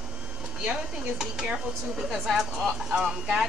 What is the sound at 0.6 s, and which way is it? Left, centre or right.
Speech, centre.